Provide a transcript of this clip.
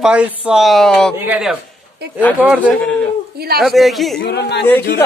भाई साहब, एक और दे। अब एक ही।